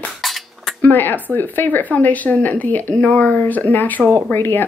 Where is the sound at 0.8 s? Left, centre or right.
Left.